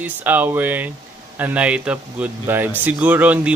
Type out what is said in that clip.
Is our A Night of Good Vibes. Siguro hindi.